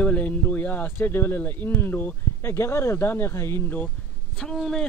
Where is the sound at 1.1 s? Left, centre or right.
Left.